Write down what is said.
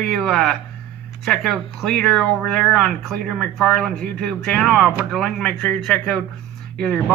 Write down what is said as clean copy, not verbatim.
You check out Cleeter over there on Cleeter McFarland's YouTube channel. I'll put the link. Make sure you check out either